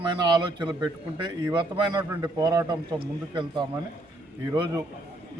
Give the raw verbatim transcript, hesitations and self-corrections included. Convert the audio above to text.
ఆలోచనలు పెట్టుకుంటే ఈ విధమైనటువంటి పోరాటంతో ముందుకెళ్తామని ఈరోజు.